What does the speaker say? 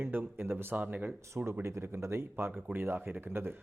மீண்டும் இந்த விசாரணைகள் சூடு பிடித்திருக்கின்றதை பார்க்கக்கூடியதாக இருக்கின்றது.